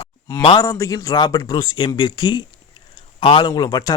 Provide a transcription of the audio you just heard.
மாராந்தையில் Robert Bruce எம்பிக்கு Alangulam வட்டார